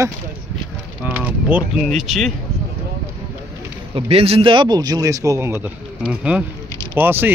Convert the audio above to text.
Борттун ичи бензинде, а бул жыл эски болгонго да. Баасы.